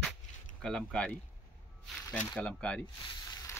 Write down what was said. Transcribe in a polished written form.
Kalamkari, pen Kalamkari.